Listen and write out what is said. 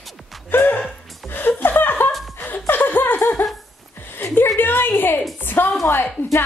You're doing it somewhat.